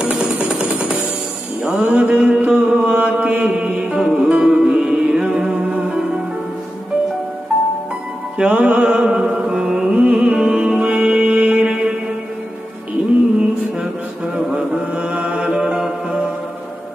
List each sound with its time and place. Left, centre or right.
0.0 s music: centre
1.6 s mantra: centre
4.3 s music: centre
8.4 s mantra: right
9.4 s music: centre
13.4 s mantra: centre